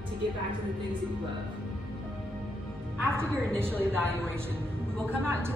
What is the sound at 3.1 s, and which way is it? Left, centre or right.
A man's voice, centre.